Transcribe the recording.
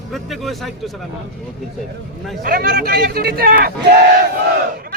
प्रत्येक वेळेस ऐकतो सर आम्ही. वकील साहेब. नाही.